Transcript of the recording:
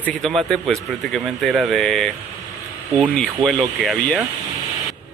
Este jitomate pues prácticamente era de un hijuelo que había.